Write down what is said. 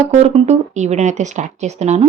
కోరుకుంటూ ఈ వీడియోని అయితే స్టార్ట్ చేస్తున్నాను.